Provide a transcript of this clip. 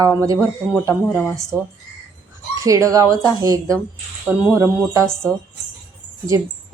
गावामध्ये भरपूर मोठा मोहरम असतो. खेडगावच आहे एकदम, पण मोहरम मोठा असतो. जे.